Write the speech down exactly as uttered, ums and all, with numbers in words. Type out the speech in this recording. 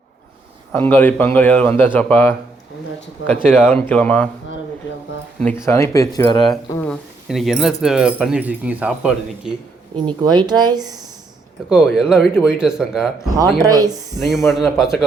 அங்காளி பங்காளி யாராவது வந்தாச்சாப்பா? வந்தாச்சுப்பா. கச்சேரி ஆரம்பிக்கலாமா? ஆரம்பிக்கலாம்ப்பா. இன்னைக்கு சனி பயிற்சி வேறு. ம். இன்னைக்கு என்ன ச- பண்ணி வச்சிருக்கீங்க சாப்பாடு இன்னைக்கு? இன்னைக்கு ஒயிட் ரைஸ். அக்கோ, எல்லா வீட்டும் ஒயிட் ரைஸ் தாங்க்கா. Hot rice. நீங்கள் மட்டும்தான் பச்சை.